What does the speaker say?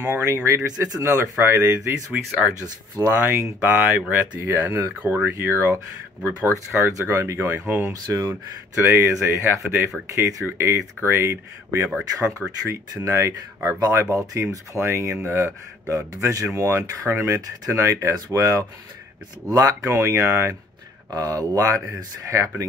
Morning, Raiders. It's another Friday. These weeks are just flying by. We're at the end of the quarter here. Report cards are going to be going home soon. Today is a half a day for K through 8th grade. We have our trunk or treat tonight. Our volleyball team's playing in the Division I tournament tonight as well. It's a lot going on. A lot is happening.